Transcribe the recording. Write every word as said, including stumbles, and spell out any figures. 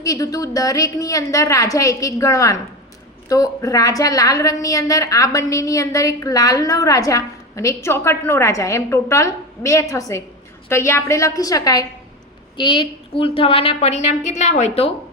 કીધું તું દરેકની અંદર રાજા એક એક ગણવાનું. તો રાજા લાલ રંગની અંદર, આ બંનેની અંદર એક લાલનો રાજા અને એક ચોકટનો રાજા, એમ ટોટલ બે થશે. તો અહીંયા આપણે લખી શકાય કે કુલ થવાના પરિણામ કેટલા હોય તો?